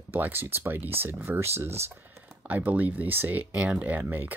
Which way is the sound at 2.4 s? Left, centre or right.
Right.